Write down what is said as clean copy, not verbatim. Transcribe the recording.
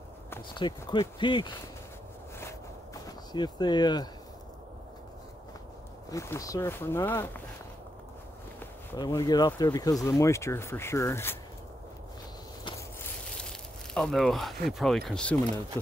Let's take a quick peek, see if they ate the syrup or not. But I want to get off there because of the moisture for sure. Although they probably consuming it at this